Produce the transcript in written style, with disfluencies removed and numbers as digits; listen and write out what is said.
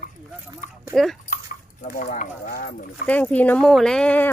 เออ เราบ่ว่างหรอกว่าเหมือน แซงพี่นโมแล้